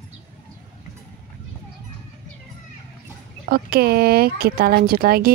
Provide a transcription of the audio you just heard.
Oke, kita lanjut lagi